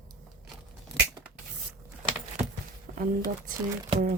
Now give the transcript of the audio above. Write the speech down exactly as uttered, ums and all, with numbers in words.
안 다칠 걸.